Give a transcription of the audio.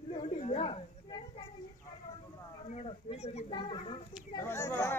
இல்லையா?